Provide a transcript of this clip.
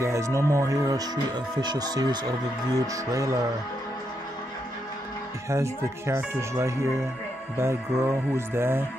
Guys, No More Heroes 3 official series overview trailer. It has the characters right here. Bad girl, who is that?